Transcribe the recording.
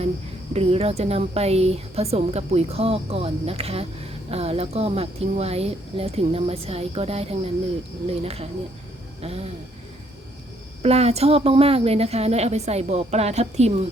หรือเราจะนำไปผสมกับปุ๋ยคอกก่อนนะคะ แล้วก็หมักทิ้งไว้แล้วถึงนำมาใช้ก็ได้ทั้งนั้นเลยนะคะเนี่ย ปลาชอบมากๆเลยนะคะน้อยเอาไปใส่บ่อปลาทับทิม